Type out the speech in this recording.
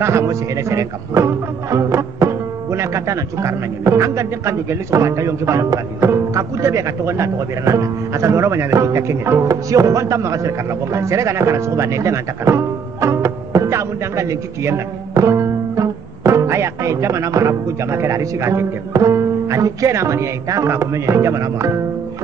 Ha mo sehene seren kamma. Guna kata na cu karna ɲeme. An ga ndi xanjo gelli soxo ta yonki bana bugandi. Xa kute be ga toxo nda toxo birana nda. A sa doro ma ɲame kita kenye. Si ko honta maxa sere karla bonga. Sere ga na kara soxo ba ne lenga ta kara. Nta mun danga lenki kiyen na. Aya ke jamana mara bugu jama ke ari siga tete. A ti kena mani ya ita ka ko menye jamana mara.